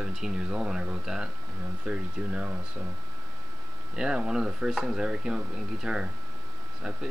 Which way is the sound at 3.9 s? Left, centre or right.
Centre.